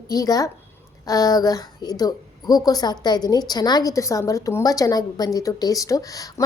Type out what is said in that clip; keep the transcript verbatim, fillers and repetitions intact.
ಈಗ ಇದು ಹೂಕೋಸು ಹಾಕ್ತಾಯಿದ್ದೀನಿ. ಚೆನ್ನಾಗಿತ್ತು ಸಾಂಬಾರು, ತುಂಬ ಚೆನ್ನಾಗಿ ಬಂದಿತ್ತು ಟೇಸ್ಟು.